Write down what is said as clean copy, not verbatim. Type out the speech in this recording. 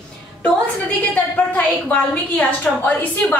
टोंस नदी के तट पर था एक वाल्मीकि आश्रम और इसी